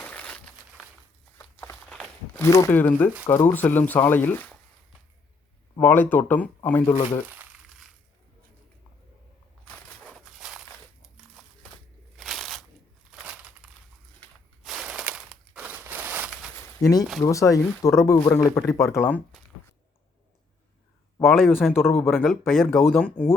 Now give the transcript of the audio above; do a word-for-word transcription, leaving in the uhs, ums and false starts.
ஈரோட்டிலிருந்து கரூர் செல்லும் சாலையில் வாழைத்தோட்டம் அமைந்துள்ளது. இனி விவசாயியின் தொடர்பு விவரங்களை பற்றி பார்க்கலாம். வாழை விவசாயம் தொடர்பு விவரங்கள். பெயர் கௌதம், ஊர்.